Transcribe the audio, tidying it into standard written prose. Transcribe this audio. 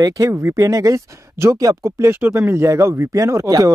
एक है VPN है गाइस, जो कि आपको प्ले स्टोर पे मिल जाएगा VPN। और